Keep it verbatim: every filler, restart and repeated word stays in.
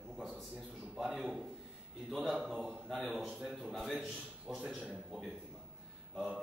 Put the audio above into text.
Vukovarsko-srijemsku županiju i dodatno nanijelo štetu na već oštećenim objektima.